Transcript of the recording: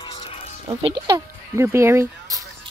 Over there, Blueberry.